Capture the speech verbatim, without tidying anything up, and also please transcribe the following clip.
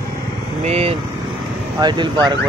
Main ideal park.